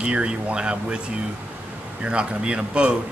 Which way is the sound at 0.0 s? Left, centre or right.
Centre.